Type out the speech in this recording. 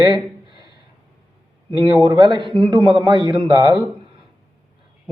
நீங்கள் ஒருவேளை ஹிந்து மதமாக இருந்தால்.